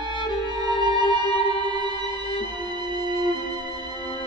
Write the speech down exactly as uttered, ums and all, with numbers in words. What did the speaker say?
(no speech)